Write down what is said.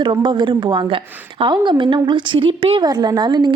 ரொம்ப விரும்புவாங்க. அவங்க முன்ன உங்களுக்கு சிரிப்பே வரலனாலும் நீங்கள்.